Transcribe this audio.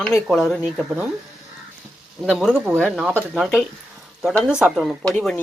ஆண்மை கோளாறு நீக்கப்படும். இந்த முருங்கைப்பூவை 48 நாட்கள் தொடர்ந்து சாப்பிட்டு வரணும். பொடி பண்ணி.